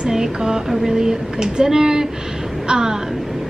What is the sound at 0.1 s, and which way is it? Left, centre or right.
Music, right.